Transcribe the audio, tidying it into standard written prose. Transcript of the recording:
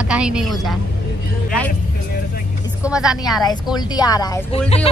कहीं नहीं हो जाए, राइट? इसको मजा नहीं आ रहा है, इसको उल्टी आ रहा है, इसको उल्टी।